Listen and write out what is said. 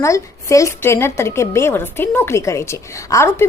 Cells trainer તરીકે 2 વર્ષથી નોકરી કરે છે. આરોપી.